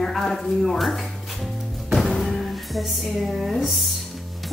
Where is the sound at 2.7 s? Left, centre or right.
Centre.